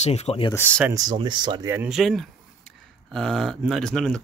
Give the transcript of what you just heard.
See if we've got any other sensors on this side of the engine. No, there's none in the